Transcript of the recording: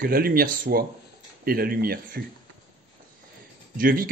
Que la lumière soit, et la lumière fut. Dieu vit.